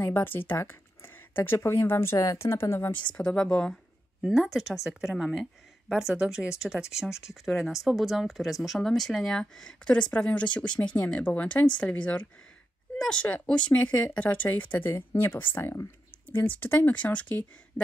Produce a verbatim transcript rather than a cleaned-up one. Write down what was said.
Najbardziej tak. Także powiem Wam, że to na pewno Wam się spodoba, bo na te czasy, które mamy, bardzo dobrze jest czytać książki, które nas pobudzą, które zmuszą do myślenia, które sprawią, że się uśmiechniemy, bo włączając telewizor, nasze uśmiechy raczej wtedy nie powstają. Więc czytajmy książki.